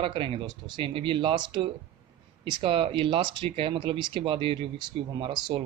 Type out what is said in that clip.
करेंगे दोस्तों सेम। अब ये लास्ट, इसका ये लास्ट ट्रिक है, मतलब इसके बाद ये रूबिक्स क्यूब हमारा सोल्व।